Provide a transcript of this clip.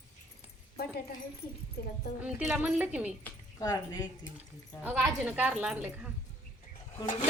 बटाटा आहे की तिला तर. तिला म्हणलं की मी. कारले येते. अगं, आजीनं कारला आणले का? कडू.